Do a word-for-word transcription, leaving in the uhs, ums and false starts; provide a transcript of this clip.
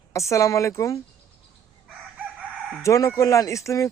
আসসালামু আলাইকুম। জনকল্যাণ ইসলামিক।